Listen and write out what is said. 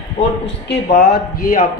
और उसके बाद ये आपको।